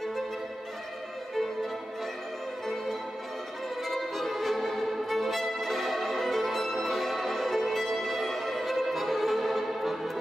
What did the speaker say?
(no speech)